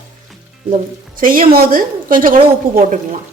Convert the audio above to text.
இந்த செய்யும் போது கொஞ்சம் கூட உப்பு போட்டுக்கலாம்.